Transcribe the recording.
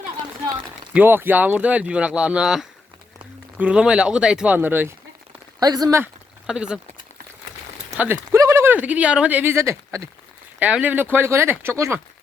Yok, yağmurda öyle bir bırakla ana. Kurulamayla o kadar eti var onları. Hadi kızım be. Hadi kızım. Hadi. Kule kule kule. Hadi gidin yavrum, hadi evinize hadi. Hadi. Evli evine koy koy hadi. Çok koşma.